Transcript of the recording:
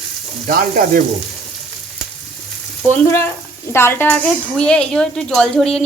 ডালটা দেব। বন্ধুরা, ডালটা আগে ধুয়ে এই যে একটু জল ঝরিয়ে।